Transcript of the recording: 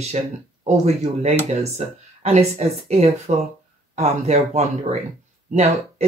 Over you ladies, and it's as if they're wondering. Now,